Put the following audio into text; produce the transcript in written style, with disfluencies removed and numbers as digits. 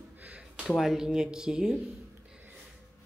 Toalhinha aqui.